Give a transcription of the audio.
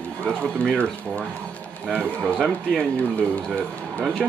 That's what the meter's for. Now it goes empty and you lose it, don't you?